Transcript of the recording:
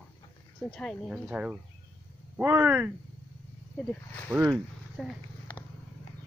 Tsis ntshai ne. Ntshai.